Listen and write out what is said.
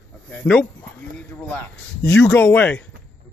Okay. Nope. You need to relax. You go away.